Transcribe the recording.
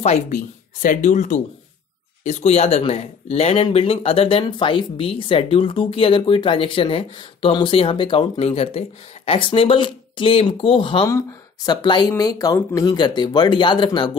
5B schedule 2, इसको याद रखना है। Land and building other than 5B schedule 2 की अगर कोई ट्रांजेक्शन है तो हम उसे यहाँ पे काउंट नहीं करते। एक्सनेबल क्लेम को हम सप्लाई में काउंट नहीं करते। वर्ड याद रखना।